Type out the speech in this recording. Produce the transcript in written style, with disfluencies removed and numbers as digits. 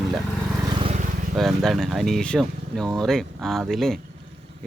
എന്താണ് അനീഷും നൂറയും ആദിലയും.